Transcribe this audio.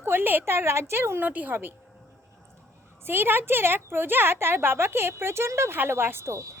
করলে তার রাজ্যের উন্নতি হবে। সেই রাজ্যের এক প্রজা তার বাবাকে প্রচণ্ড ভালোবাসত।